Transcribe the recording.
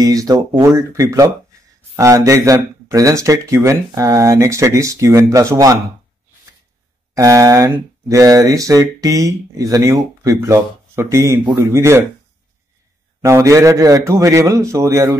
Is the old flip-flop, and there is the present state Qn, and next state is Qn plus 1, and there is a T is a new flip-flop, so T input will be there. Now there are two variables, so there will